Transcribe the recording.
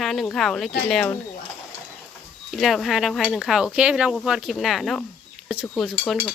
หาหนึ่งข้าวแล้วกินแล้ว กินแล้วหาดังไฟหนึ่งข้าวโอเคพี่น้องพอคลิปหน้าเนาะสุขุสุขคน.